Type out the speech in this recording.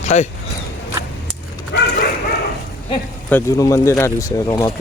હાય, જૂનું મંદિર આવ્યું છે રોમા.